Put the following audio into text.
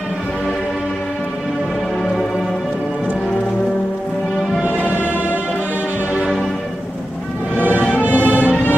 (no speech)